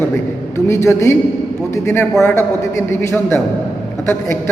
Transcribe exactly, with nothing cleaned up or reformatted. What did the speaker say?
করবে। তুমি যদি প্রতিদিনের পড়াটা প্রতিদিন রিভিশন দাও, অর্থাৎ একটা।